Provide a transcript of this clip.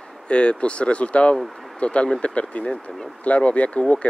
Pues resultaba totalmente pertinente, ¿no? Claro, hubo que